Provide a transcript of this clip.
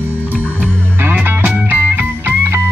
(no speech)